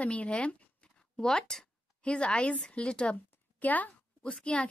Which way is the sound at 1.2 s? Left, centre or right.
Centre.